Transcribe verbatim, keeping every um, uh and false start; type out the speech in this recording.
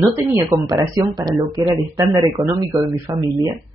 No tenía comparación para lo que era el estándar económico de mi familia.